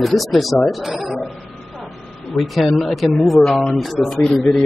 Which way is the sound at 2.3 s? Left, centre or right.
Centre.